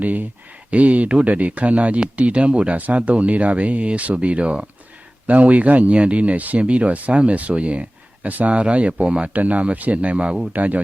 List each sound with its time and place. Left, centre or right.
0.0 s speech: right